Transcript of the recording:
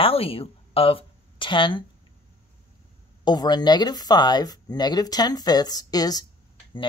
Value of 10 over a negative 5, negative 10 fifths, is